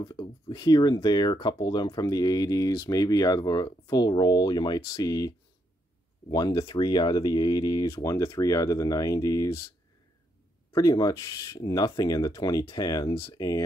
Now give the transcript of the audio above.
Here and there, a couple of them from the 80s. Maybe out of a full roll, you might see 1 to 3 out of the 80s, 1 to 3 out of the 90s. Pretty much nothing in the 2010s.